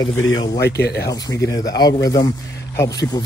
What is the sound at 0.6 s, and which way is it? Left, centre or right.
Speech, left.